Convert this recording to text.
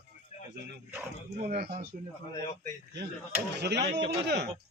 Bu bolani tanishtirmayapman. Jig'yan o'g'lida.